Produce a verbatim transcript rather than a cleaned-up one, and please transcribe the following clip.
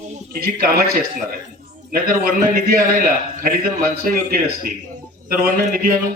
की जी कामाची असणार आहे. नाहीतर वरनं निधी आणायला खाली जर माणसं योग्य नसतील तर वरनं निधी आणून.